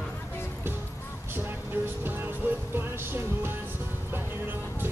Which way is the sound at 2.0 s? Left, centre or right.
Right.